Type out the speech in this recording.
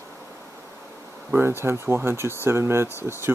Burn times 107 minutes. It's too